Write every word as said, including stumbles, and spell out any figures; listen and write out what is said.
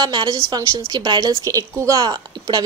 Marriages ఫంక్షన్స్కి, బ్రైడల్స్కి ఎక్కువగా ఇప్పుడు అవి.